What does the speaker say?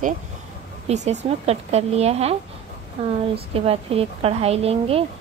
Pieces में cut कर लिया है। और उसके बाद फिर एक कढ़ाई लेंगे।